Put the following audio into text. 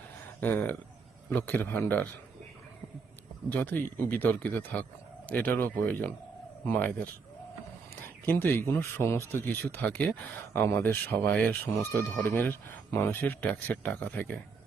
লক্ষ্মীর ভাণ্ডার যতই বিতর্কিত থাক, এটারও প্রয়োজন মায়েদের। কিন্তু এইগুলো সমস্ত কিছু থাকে আমাদের সবাইয়ের, সমস্ত ধর্মের মানুষের ট্যাক্সের টাকা থেকে।